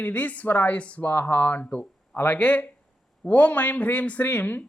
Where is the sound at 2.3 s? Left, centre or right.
Left.